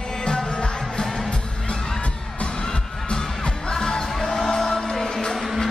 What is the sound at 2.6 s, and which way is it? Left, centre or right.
Music, left.